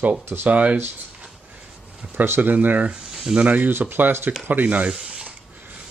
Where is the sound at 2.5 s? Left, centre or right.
Right.